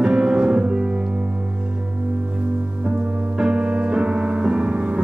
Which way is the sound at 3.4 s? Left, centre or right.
Centre.